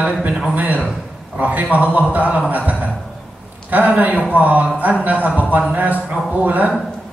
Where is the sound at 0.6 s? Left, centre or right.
Right.